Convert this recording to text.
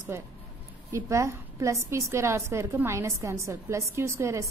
Square. இப்போ plus B square R ஸ்கொயருக்கு minus cancel, plus q square S.